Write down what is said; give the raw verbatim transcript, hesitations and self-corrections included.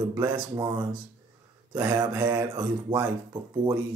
The blessed ones to have had his wife for forty.